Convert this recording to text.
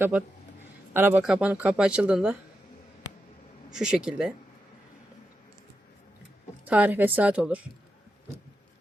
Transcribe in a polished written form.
Araba kapanıp kapı açıldığında şu şekilde tarih ve saat olur.